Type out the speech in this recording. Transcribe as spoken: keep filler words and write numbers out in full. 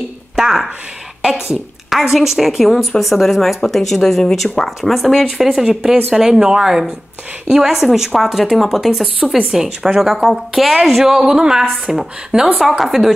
Tá? É que a gente tem aqui um dos processadores mais potentes de dois mil e vinte e quatro, mas também a diferença de preço ela é enorme. E o S vinte e quatro já tem uma potência suficiente para jogar qualquer jogo no máximo, não só o Call of Duty.